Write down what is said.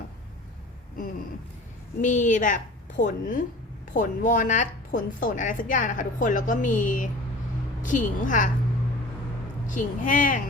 มีแบบผลวอลนัทผลสนอะไรสักอย่างนะคะทุกคนแล้วก็มี ขิงค่ะ ขิงแห้ง